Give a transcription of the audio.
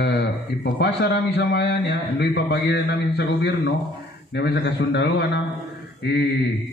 Ipapasad ami sa maya nia, endu ipapagilay nami sa gobyerno, nia ba sa kasundaluan na i